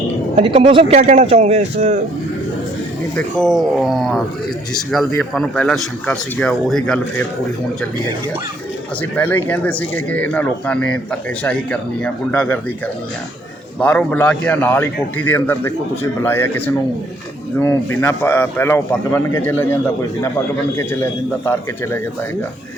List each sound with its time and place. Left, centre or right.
0.3 s speech: right
3.2 s speech: centre
9.0 s a man's voice: centre
13.7 s a man's voice: centre